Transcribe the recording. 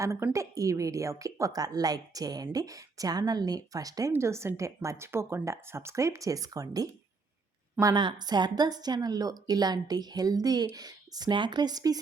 అనుకుంటే ఈ వీడియోకి ఒక లైక్ చేయండి. ఛానల్ని ఫస్ట్ టైం చూస్తుంటే మర్చిపోకుండా సబ్స్క్రైబ్ చేసుకోండి. మన శారదాస్ ఛానల్లో ఇలాంటి healthy snack recipes.